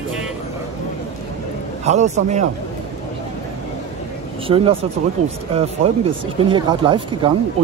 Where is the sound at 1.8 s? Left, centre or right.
Right.